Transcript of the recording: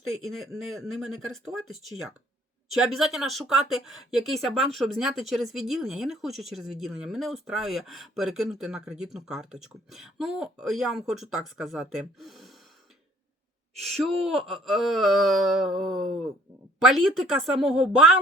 І ними не користуватись, чи як? Чи обов'язково шукати якийсь банк, щоб зняти через відділення? Я не хочу через відділення, мене устраює перекинути на кредитну карточку. Ну, я вам хочу так сказати, що політика самого банку.